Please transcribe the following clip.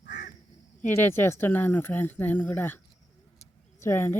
Video చేస్తున్నాను friends నేను కూడా. చూడండి.